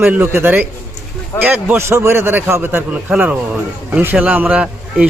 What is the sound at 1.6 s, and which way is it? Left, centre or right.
A man's voice, right.